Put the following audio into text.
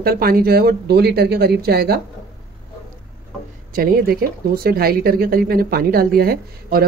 Total पानी जो है वो 2 लीटर के करीब जाएगा। चलिए देखें, 2 से 2.5 लीटर के करीब मैंने पानी डाल दिया है। और अब